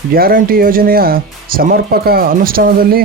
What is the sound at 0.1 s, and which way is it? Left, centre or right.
Speech, right.